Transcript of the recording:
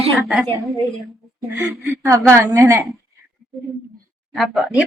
അപ്പൊ അങ്ങനെ. അപ്പൊ നീ.